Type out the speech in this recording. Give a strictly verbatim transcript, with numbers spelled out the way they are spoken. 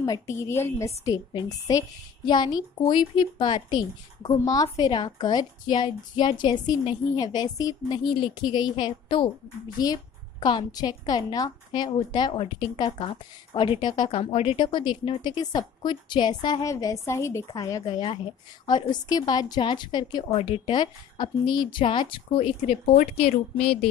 Material misstatement से, यानी कोई भी बातें घुमा फिरा कर या या जैसी नहीं है वैसी नहीं लिखी गई है, तो ये काम चेक करना है होता है ऑडिटिंग का काम, ऑडिटर का काम। ऑडिटर को देखना होता है कि सब कुछ जैसा है वैसा ही दिखाया गया है और उसके बाद जांच करके ऑडिटर अपनी जांच को एक रिपोर्ट के रूप में दे।